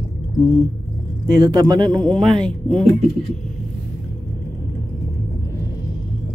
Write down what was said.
Di na tamanan umay.